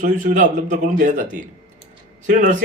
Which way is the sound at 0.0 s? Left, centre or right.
Right.